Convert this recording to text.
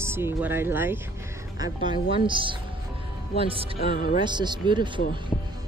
See what I like. I buy once. Rest is beautiful.